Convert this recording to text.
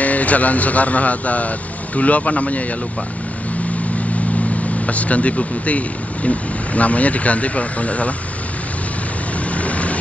Jalan Soekarno-Hatta dulu apa namanya ya, lupa. Pas ganti bupati namanya diganti kalau nggak salah.